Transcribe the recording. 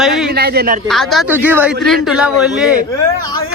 नाही देणार ते. आता तुझी मैत्रीण तुला बोलली.